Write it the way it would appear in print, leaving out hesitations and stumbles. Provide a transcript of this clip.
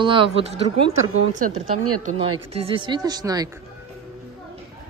Была вот в другом торговом центре, там нету Nike. Ты здесь видишь Nike?